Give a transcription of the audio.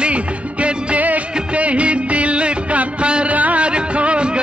के देखते ही दिल का करार खो।